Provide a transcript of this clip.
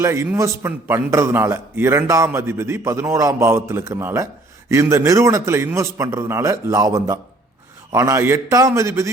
Investment பண்றதுனால, இரண்டாம் அதிபதி 11ஆம் பாவத்தில் இருக்கிறனால இந்த நிறுவனத்தில் இன்வெஸ்ட் பண்றதுனால லாபம் தான். ஆனால் எட்டாம் அதிபதி